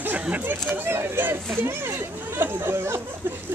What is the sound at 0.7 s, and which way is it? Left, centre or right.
Speech, right.